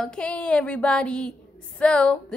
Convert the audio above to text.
Okay, everybody. So